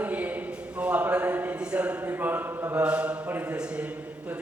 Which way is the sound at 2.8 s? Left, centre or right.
Centre.